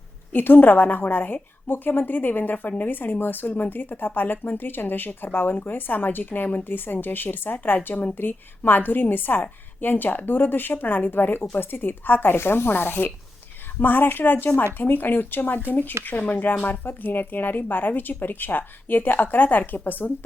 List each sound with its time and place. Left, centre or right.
0.3 s a woman's voice: left